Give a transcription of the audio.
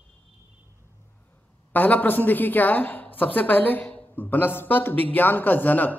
पहला प्रश्न देखिए क्या है। सबसे पहले वनस्पति विज्ञान का जनक।